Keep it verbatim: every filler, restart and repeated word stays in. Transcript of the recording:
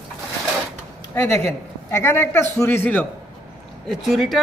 এই দেখেন, এখানে একটা ছুরি ছিল, এই ছুরিটা।